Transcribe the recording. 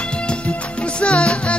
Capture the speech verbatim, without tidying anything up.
نسى.